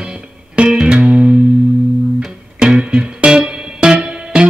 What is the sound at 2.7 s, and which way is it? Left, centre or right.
Music, centre.